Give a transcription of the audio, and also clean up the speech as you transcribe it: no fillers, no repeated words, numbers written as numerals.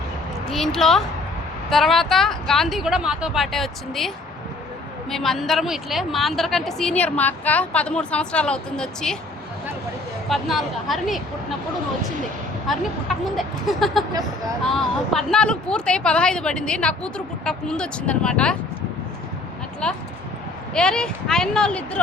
దీంట్లో తర్వాత గాంధీ కూడా మాతో పాటే వచ్చింది. మేమందరము ఇట్లే. మా అందరికంటే సీనియర్ మా అక్క, 13 సంవత్సరాలు అవుతుంది వచ్చి. 14 హరిణి పుట్టినప్పుడు నువ్వు వచ్చింది. హరిణి పుట్టకముందే. 14 పూర్తయి 15 పడింది. నా కూతురు పుట్టక ముందు వచ్చిందనమాట. అట్లా ఏరి ఆయన వాళ్ళు ఇద్దరు.